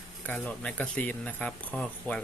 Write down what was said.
การโหลดแมกกาซีนนะครับ ข้อควร